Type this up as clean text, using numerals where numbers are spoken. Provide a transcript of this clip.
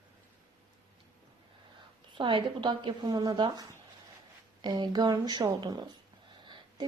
Bu sayede budak yapımını da görmüş oldunuz.